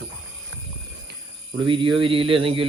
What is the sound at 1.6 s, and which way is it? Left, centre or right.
Speech, centre.